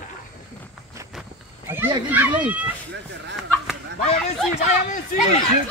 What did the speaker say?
Aquí, aquí, chiquilín. Vaya Messi, vaya Messi.